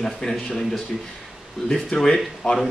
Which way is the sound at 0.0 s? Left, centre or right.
Centre.